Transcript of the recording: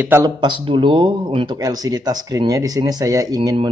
Kita lepas dulu untuk LCD touchscreen-nya. Di sini saya ingin